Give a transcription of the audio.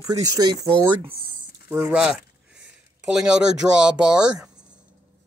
Pretty straightforward. We're pulling out our drawbar.